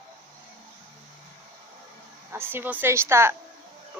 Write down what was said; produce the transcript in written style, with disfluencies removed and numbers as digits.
Assim você está.